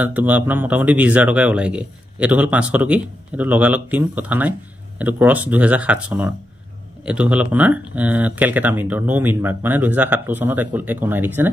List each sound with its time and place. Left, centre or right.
0.0 s speech: centre